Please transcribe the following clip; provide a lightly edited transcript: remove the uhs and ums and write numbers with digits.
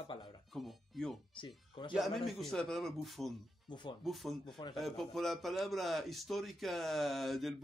Palabra. ¿Cómo? Yo. Sí, con una sola Ya, a mí me gusta la palabra bufón. Bufón. Bufón. Bufón es la palabra. Por la palabra histórica del